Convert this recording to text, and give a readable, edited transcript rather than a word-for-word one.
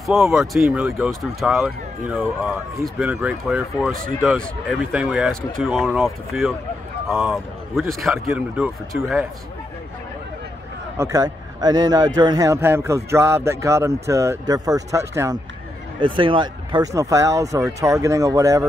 Flow of our team really goes through Tyler. You know, he's been a great player for us. He does everything we ask him to on and off the field. We just got to get him to do it for two halves. Okay. And then during Hannah Pamlico's drive that got them to their first touchdown, it seemed like personal fouls or targeting or whatever.